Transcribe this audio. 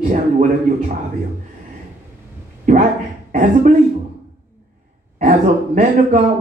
Challenge, whatever your tribe is. Right? As a believer, as a man of God,